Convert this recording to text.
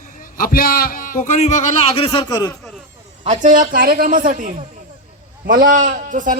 आपल्या कोकण विभागाला अग्रेसर करत. आजच्या या कार्यक्रमासाठी मला जो सन्मान.